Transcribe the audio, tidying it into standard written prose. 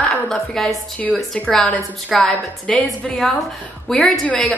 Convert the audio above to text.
I would love for you guys to stick around and subscribe. But today's video, we are doing